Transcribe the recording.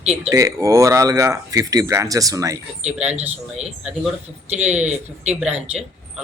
అంటే ఓవరాల్గా 50 బ్రాంచెస్ ఉన్నాయి. 50 బ్రాంచెస్ ఉన్నాయి. అది కూడా 50 బ్రాంచ్.